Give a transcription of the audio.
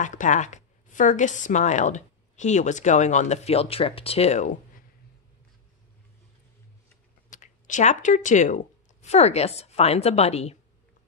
Backpack. Fergus smiled. He was going on the field trip too. Chapter 2. Fergus Finds a Buddy.